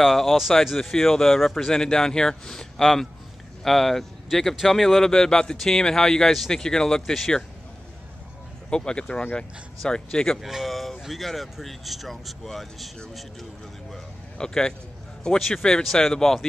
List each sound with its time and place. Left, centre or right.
0.0 s speech: centre
8.6 s speech: centre
10.4 s speech: centre
14.4 s speech: centre